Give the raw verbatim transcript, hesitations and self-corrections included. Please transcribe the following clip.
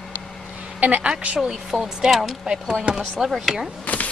And it actually folds down by pulling on this lever here.